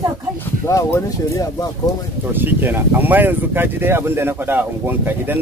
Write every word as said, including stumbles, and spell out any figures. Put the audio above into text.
Ba wani shari'a, ba komai. To shikenan, amma yanzu ka ji dai abin da na faɗa a unguwanka idan.